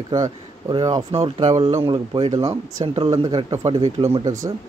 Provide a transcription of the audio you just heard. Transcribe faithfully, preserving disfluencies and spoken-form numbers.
ஒரு of an hour ட்ராவலில் உங்களுக்கு போயிடலாம். சென்ட்ரல்லேருந்து கரெக்டாக forty five kilometres.